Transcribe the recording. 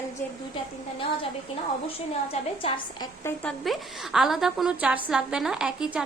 যে দুইটা তিনটা নেওয়া যাবে কিনা, অবশ্যই নেওয়া যাবে। চার্জ একটাই থাকবে, আলাদা কোনো চার্জ লাগবে না, একই চার্জ।